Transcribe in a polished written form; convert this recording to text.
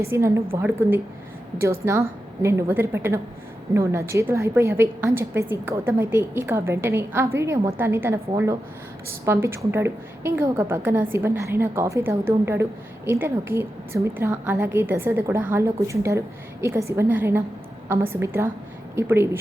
చేసి నన్ను వాడుకుంది. జ్యోత్స్న, నిన్ను వదిలిపెట్టను, నువ్వు నా చేతిలో అయిపోయావే అని చెప్పేసి గౌతమ్ అయితే ఇక వెంటనే ఆ వీడియో మొత్తాన్ని తన ఫోన్లో పంపించుకుంటాడు. ఇంకా ఒక పక్కన శివనారాయణ కాఫీ తాగుతూ ఉంటాడు. ఇంతలోకి సుమిత్ర అలాగే దశరథ కూడా హాల్లో కూర్చుంటారు. ఇక శివనారాయణ, అమ్మ సుమిత్ర, ఇప్పుడు ఈ